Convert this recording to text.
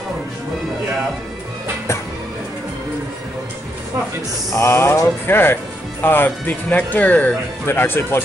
Yeah. Okay. The connector that actually plugs